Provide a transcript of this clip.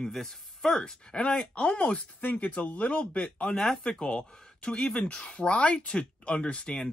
This first. And I almost think it's a little bit unethical to even try to understand.